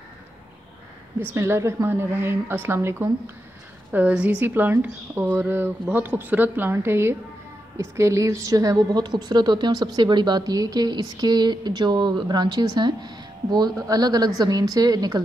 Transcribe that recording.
बिस्मिल्लाहिर्रहमानिर्रहीम। अस्सलाम वालेकुम। ज़ीज़ी प्लांट और बहुत खूबसूरत प्लांट है ये। इसके लीव्स जो हैं वो बहुत खूबसूरत होते हैं और सबसे बड़ी बात ये कि इसके जो ब्रांचेस हैं वो अलग अलग ज़मीन से निकल।